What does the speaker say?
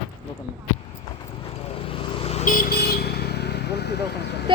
लोकांना. बोल की दवाखान्यात.